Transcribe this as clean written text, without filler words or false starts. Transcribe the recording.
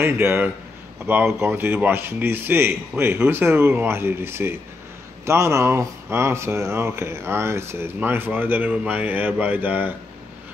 Reminder about going to Washington, D.C. Wait, who said we were going to Washington, D.C.? Don't know. I said, okay. I said, it's my fault I didn't remind everybody that.